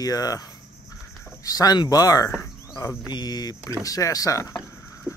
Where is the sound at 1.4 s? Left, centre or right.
Left.